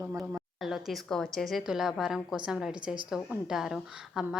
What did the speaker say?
తీసుకువచ్చేసి తులాభారం కోసం రెడీ చేస్తూ ఉంటారు. అమ్మ.